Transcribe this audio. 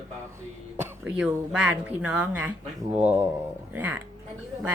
ไปอยู่บ้านพี่น้องไง ว้าว เนี่ย